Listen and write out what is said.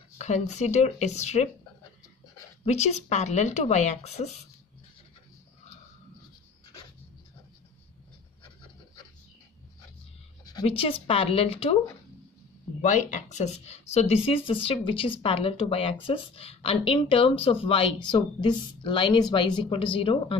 Consider a strip which is parallel to y-axis, which is parallel to y-axis. So this is the strip which is parallel to y-axis, and in terms of y, so this line is y is equal to 0 and